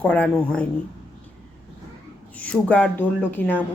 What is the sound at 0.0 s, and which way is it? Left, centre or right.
Speech, centre.